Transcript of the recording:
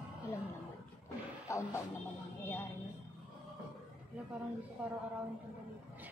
Alam naman. Taon-taon naman nangyayari. Wala, parang gusto ko araw-arawin itong ganito.